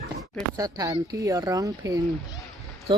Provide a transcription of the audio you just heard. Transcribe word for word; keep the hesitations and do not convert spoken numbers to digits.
เป็นสถานที่ร้องเพลง